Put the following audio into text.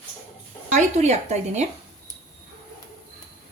ಕಾಯಿ ತುರಿ ಹಾಕ್ತಾ ಇದ್ದೀನಿ.